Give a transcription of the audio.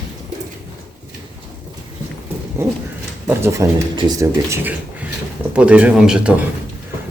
No, bardzo fajny, czysty obiekcik. No, podejrzewam, że to